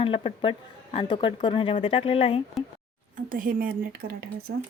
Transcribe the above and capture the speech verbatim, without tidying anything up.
आणला पटपट आणि तो कट करून ह्याच्यामध्ये टाकलेला आहे. आता हे मॅरिनेट करा ठेवायचं.